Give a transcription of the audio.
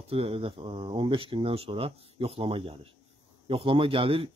15 gündən sonra yoxlama gəlir. Yoxlama gəlir.